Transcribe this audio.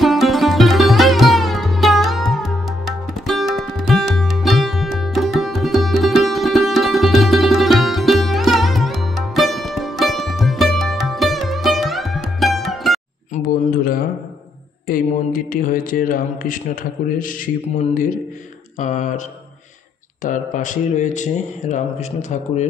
বন্ধুরা, এই মন্দিরটি হয়েছে রামকৃষ্ণ ঠাকুরের শিব মন্দির, আর তার পাশেই রয়েছে রামকৃষ্ণ ঠাকুরের।